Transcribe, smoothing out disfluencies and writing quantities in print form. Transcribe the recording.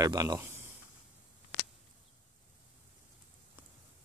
Bundle.